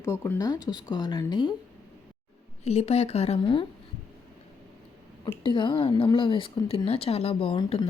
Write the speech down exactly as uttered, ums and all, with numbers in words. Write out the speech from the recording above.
పోకుండా చూసుకోవాలండి. ఎల్లిపాయ కారము ఉట్టిగా అన్నంలో వేసుకుని తిన్నా చాలా బాగుంటుంది.